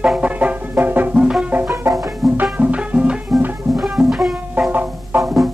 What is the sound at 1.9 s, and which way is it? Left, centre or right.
Music, right.